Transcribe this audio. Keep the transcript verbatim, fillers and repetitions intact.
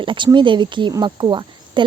లక్ష్మీదేవికి మక్కువ.